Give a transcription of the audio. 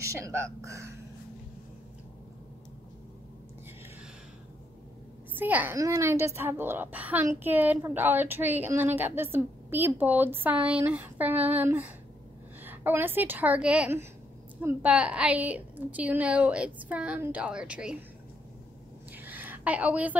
Book. So yeah, and then I just have a little pumpkin from Dollar Tree, and then I got this Be Bold sign from, I want to say Target, but I do know it's from Dollar Tree. I always